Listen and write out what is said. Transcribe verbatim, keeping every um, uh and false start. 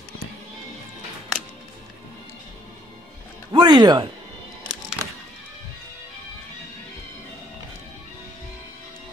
What are you doing?